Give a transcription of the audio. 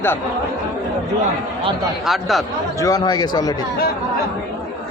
দাঁত? 8 দাঁত, জোয়ান হয়ে গেছে অলরেডি।